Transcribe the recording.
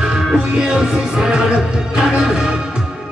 후회 없이 살아가는 나는.